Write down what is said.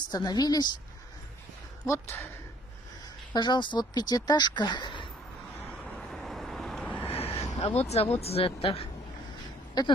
Остановились. Вот, пожалуйста, вот пятиэтажка. А вот завод Зета. Это